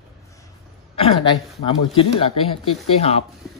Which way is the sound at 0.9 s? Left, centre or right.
Left.